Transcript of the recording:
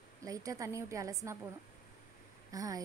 லைட்டாக தண்ணி ஊற்றி அலசினா போதும்.